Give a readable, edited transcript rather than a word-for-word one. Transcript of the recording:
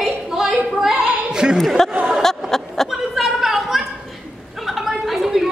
Ate my bread! What is that about? What? Am I doing something